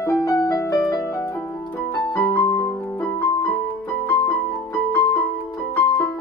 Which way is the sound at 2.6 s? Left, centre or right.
Left.